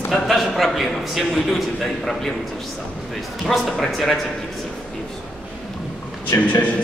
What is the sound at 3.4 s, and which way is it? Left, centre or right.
Speech, centre.